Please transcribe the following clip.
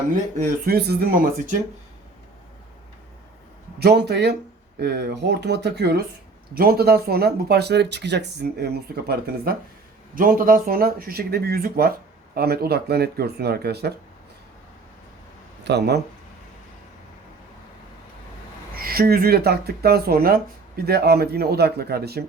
Suyun sızdırmaması için contayı hortuma takıyoruz. Contadan sonra bu parçalar hep çıkacak sizin musluk aparatınızdan. Contadan sonra şu şekilde bir yüzük var. Ahmet odakla, net görsün arkadaşlar. Tamam. Şu yüzüğü de taktıktan sonra bir de Ahmet yine odakla kardeşim.